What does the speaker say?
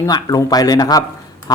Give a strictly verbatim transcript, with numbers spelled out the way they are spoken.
ลงไปเลยนะครับ